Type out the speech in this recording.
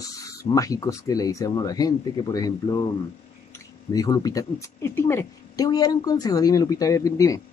Mágicos que le dice a uno a la gente, que por ejemplo me dijo Lupita: Stimer, te voy a dar un consejo, dime Lupita, a ver, dime.